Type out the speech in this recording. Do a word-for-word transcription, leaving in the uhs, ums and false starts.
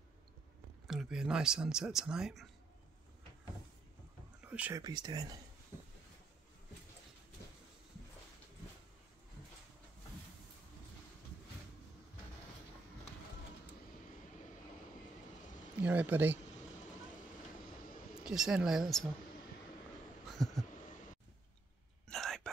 Gonna be a nice sunset tonight. I wonder what Shopi's doing. You alright, buddy? Just saying hello, that's all. Hello,